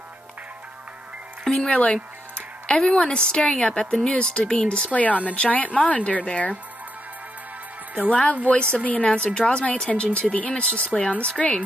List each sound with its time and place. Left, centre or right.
1.4 s music: centre
1.7 s speech: left
2.3 s music: centre
3.0 s speech: centre
8.1 s speech: left